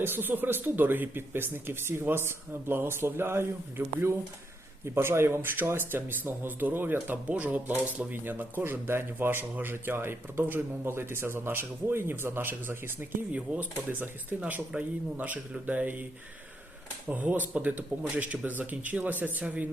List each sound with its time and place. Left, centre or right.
0.0 s speech: right
7.3 s speech: right
8.1 s speech: right
17.1 s speech: right